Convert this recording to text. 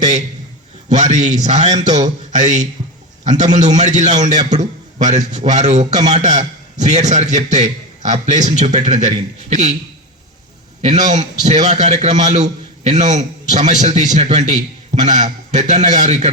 వారి సహాయంతో అది అంతకుముందు ఉమ్మడి జిల్లా ఉండే అప్పుడు వారు ఒక్క మాట శ్రీహరి సార్కి చెప్తే ఆ ప్లేస్ని చూపెట్టడం జరిగింది. ఇది ఎన్నో సేవా కార్యక్రమాలు, ఎన్నో సమస్యలు తీసినటువంటి మన పెద్దన్న గారు ఇక్కడ.